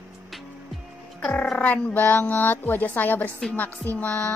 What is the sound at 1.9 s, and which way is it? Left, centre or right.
A woman's voice, left.